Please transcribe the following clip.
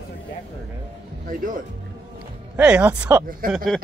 How you doing? Hey, what's up?